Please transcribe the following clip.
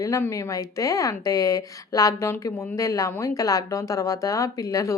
వెళ్ళినాం మేమైతే. అంటే లాక్డౌన్కి ముందెళ్ళాము. ఇంకా లాక్డౌన్ తర్వాత పిల్లలు.